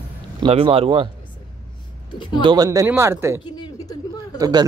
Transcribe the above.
मैं भी मारूंगा, दो बंदे नहीं मारते। तो।